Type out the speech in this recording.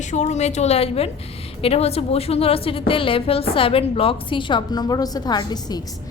শোরুমে চলে আসবেন। এটা হচ্ছে বসুন্ধরা সিটিতে level 7 block C, shop number হচ্ছে 36।